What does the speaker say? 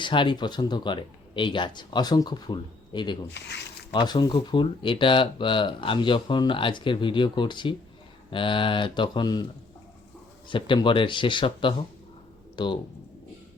শাড়ি পছন্দ করে এই গাছ। অসংখ্য ফুল, এই দেখুন অসংখ্য ফুল। এটা আমি যখন আজকের ভিডিও করছি তখন সেপ্টেম্বরের শেষ সপ্তাহ, তো।